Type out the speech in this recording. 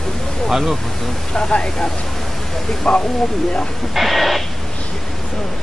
Hallo, Frau Eckert. Ich war oben, ja. So.